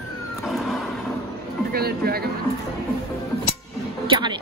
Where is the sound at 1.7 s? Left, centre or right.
Right.